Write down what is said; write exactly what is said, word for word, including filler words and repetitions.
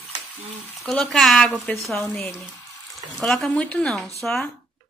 Hum. Colocar água, pessoal, nele. Coloca muito não, só.